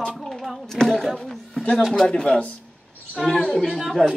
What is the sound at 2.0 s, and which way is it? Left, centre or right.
Speech, centre.